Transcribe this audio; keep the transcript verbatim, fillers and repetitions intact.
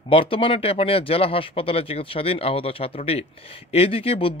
বর্তমানে টেপানিয়া জেলা হাসপাতালে চিকিৎসাধীন আহত ছাত্রটি। এদিকে বুধবার।